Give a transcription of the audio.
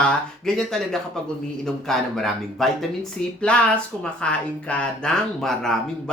Ganyan talaga kapag umiinom ka ng maraming vitamin C plus kumakain ka ng maraming